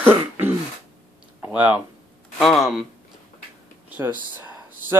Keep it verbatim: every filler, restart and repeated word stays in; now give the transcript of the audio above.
Wow. Um, just so.